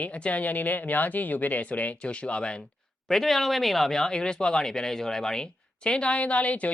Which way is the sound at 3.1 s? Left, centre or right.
Centre.